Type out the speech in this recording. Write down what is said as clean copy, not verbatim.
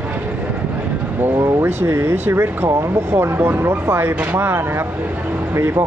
โอ้วิถีชีวิตของผู้คนบนรถไฟพม่านะครับ มีพ่อ